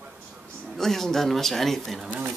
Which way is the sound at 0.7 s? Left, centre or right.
Centre.